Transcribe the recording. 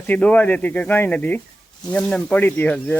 દોવા દેતી કે કાંઈ નથી, એમને એમ પડી હતી.